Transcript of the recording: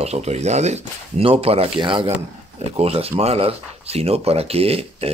Autoridades, no para que hagan cosas malas, sino para que